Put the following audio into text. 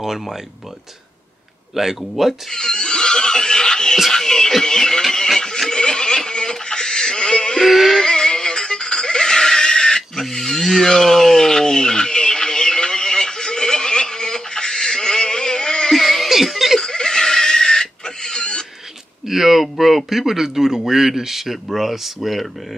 On my butt. Like what? Yo. Yo, bro, people just do the weirdest shit, bro. I swear, man.